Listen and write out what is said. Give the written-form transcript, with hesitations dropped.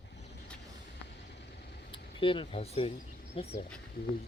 피해를 발생했어요. 이거.